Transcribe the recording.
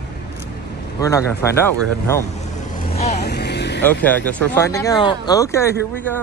We're not gonna find out. We're heading home. Oh. Okay, I guess we're finding out. Okay, here we go.